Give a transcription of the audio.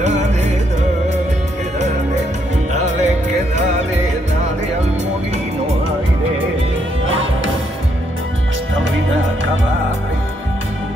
Dale, dale, dale, dale, que dale, dale al molino aire, hasta lo inacabable.